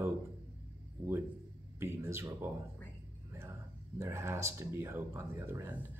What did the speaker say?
Hope would be miserable. Right. Yeah. There has to be hope on the other end.